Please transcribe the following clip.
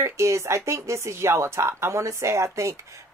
Is, I think this is Yellow Top. I want to say I think